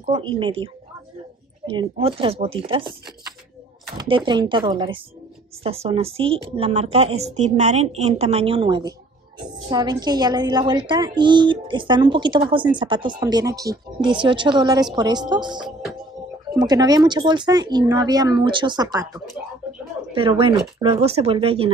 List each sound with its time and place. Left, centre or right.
0.0 s a woman's voice: centre
1.7 s a woman's voice: centre
4.0 s a woman's voice: centre
19.6 s a sound: centre
20.1 s a woman's voice: centre